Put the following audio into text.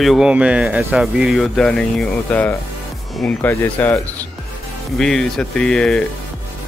युगों में ऐसा वीर योद्धा नहीं होता, उनका जैसा वीर क्षत्रिय।